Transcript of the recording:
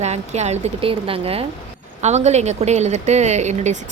ராங்கியாக அழுதுகிட்டே இருந்தாங்க. அவங்களும் எங்கள் கூட எழுதிட்டு என்னுடைய 6.